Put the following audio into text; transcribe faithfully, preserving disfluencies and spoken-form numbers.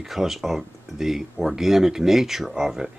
Because of the organic nature of it.